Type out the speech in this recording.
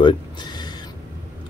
It.